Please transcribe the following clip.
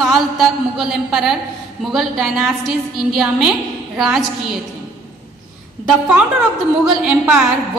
साल तक Mughal emperor, Mughal dynasties India में राज किए थे। The founder of the Mughal Empire